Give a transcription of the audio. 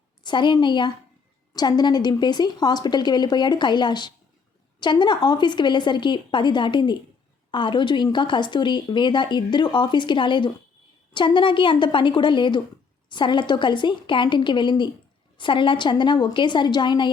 సరే అన్నయ్యా. చందనని దింపేసి హాస్పిటల్కి వెళ్ళిపోయాడు కైలాష్. చందన ఆఫీస్కి వెళ్ళేసరికి 10 దాటింది. ఆ రోజు ఇంకా కస్తూరి, వేద ఇద్దరూ ఆఫీస్కి రాలేదు. చందనకి అంత పని కూడా లేదు. సరళతో కలిసి క్యాంటీన్కి వెళ్ళింది. సరళ, చందన ఒకేసారి జాయిన్ అయ్యారు.